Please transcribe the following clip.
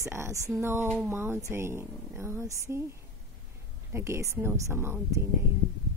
A snow mountain. Oh, see? Nag-snow sa mountain na yun.